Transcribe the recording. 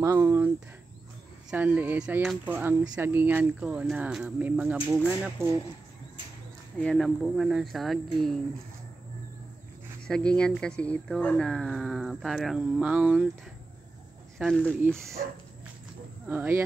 Mount San Luis. Ayan po ang sagingan ko na may mga bunga na po. Ayan ang bunga ng saging. Sagingan kasi ito na parang Mount San Luis. Oh, ayan.